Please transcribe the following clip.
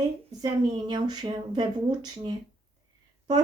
Zamieniał się we włócznie.